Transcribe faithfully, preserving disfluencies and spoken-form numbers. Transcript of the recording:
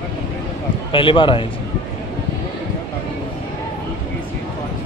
पहली बार आए जी।